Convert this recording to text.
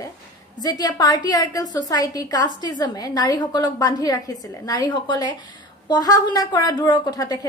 যেতিয়া পাৰ্টিয়াৰ্কেল ছ'চাইটি, কাষ্টিজমে নাৰীসকলক বান্ধি ৰাখিছিলে, নাৰীসকলে পঢ়া শুনা কৰা দূৰৰ কথা, তেখেত।